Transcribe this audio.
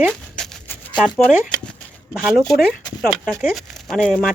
তারপরে ভালো করে টবটাকে মানে।